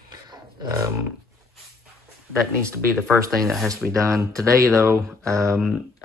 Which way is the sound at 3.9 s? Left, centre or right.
Right.